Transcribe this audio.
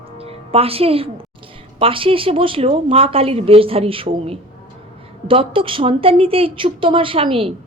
পাশে পাশে এসে বসলো মা কালীর বেশধারী সৌমি। দত্তক সন্তান নিতে ইচ্ছুক তোমার স্বামী।